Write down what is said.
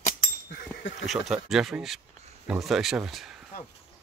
Good shot to Jeffries, number 37.